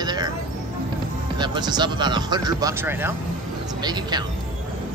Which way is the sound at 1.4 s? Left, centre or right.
Centre.